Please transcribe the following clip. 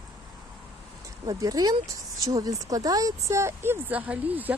Лабіринт, з чого він складається і взагалі як.